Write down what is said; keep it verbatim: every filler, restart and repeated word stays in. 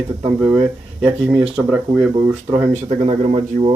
Tam były, jakich mi jeszcze brakuje, bo już trochę mi się tego nagromadziło.